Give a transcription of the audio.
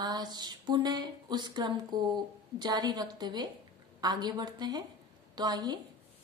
आज पुनः उस क्रम को जारी रखते हुए आगे बढ़ते हैं। तो आइए।